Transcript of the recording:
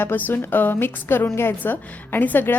पासून मिक्स करून घ्यायचं आणि सगळ्या.